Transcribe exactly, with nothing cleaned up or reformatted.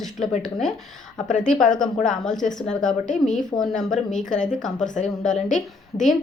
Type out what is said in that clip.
దృష్టిలో పెట్టుకునే ఆ ప్రతి పథకం కూడా అమలు చేస్తున్నారు కాబట్టి మీ ఫోన్ నెంబర్ మీకు అనేది కంపల్సరీ ఉండాలండి. దీని.